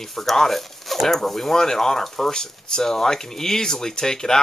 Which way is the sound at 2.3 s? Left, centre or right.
Left.